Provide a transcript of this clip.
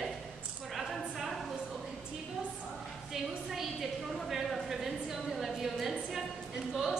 Por avanzar los objetivos de USAID de promover la prevención de la violencia en todos.